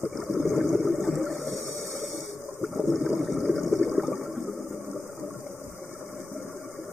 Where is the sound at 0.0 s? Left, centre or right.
Left.